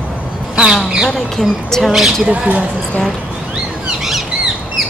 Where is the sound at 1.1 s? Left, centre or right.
Centre.